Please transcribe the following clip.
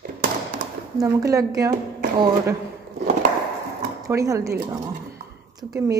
नमक लग गया और थोड़ी हल्दी लगावां, क्योंकि।